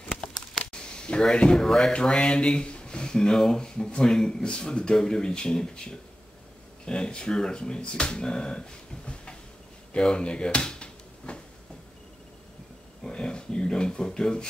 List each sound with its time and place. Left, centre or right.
0.7 s speech: left
2.0 s speech: left
9.9 s a sound: left
13.0 s speech: left